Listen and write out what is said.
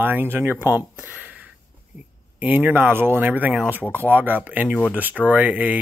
Lines on your pump and your nozzle and everything else will clog up, and you will destroy a